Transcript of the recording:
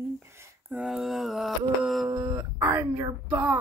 I'm your boss.